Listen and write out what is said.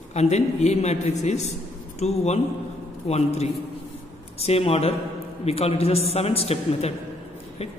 And then A matrix is 2 1 1 3. Same order, we call it as a 7-step method. Right?